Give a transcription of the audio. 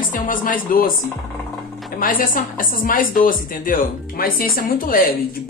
Tem umas mais doces. É mais essas mais doces, entendeu? Uma essência muito leve de